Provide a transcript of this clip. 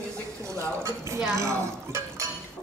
Music too loud. Yeah.